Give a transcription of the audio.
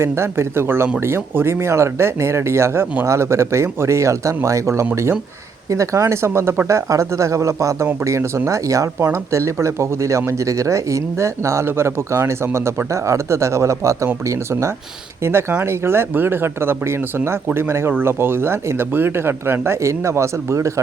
தான் பிரித்து கொள்ள முடியும். உரிமையாளர்கிட்ட நேரடியாக 4 பரப்பையும் ஒரே ஆள் தான் வாங்கிக்கொள்ள முடியும். இந்த காணி சம்பந்தப்பட்ட அடுத்த தகவலை பார்த்தோம் அப்படின்னு சொன்னால், யாழ்ப்பாணம் தெல்லிப்பளை பகுதியில் அமைஞ்சிருக்கிற இந்த 4 பரப்பு காணி சம்பந்தப்பட்ட அடுத்த தகவலை பார்த்தோம் அப்படின்னு சொன்னால், இந்த காணிகளை வீடு கட்டுறது அப்படின்னு சொன்னால் குடிமனைகள் உள்ள பகுதி தான். இந்த வீடு கட்டுறேன்டா என்ன வாசல் வீடு.